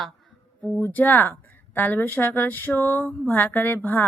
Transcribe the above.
পূজা। তালবের সরকারের শো, ভয়াকারে ভা।